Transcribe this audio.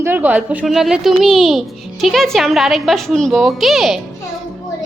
সুন্দর গল্প শোনালে তুমি। ঠিক আছে, আমরা আরেকবার শুনবো, ওকে? হ্যাঁ।